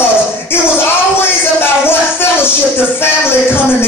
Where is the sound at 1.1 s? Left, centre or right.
Left.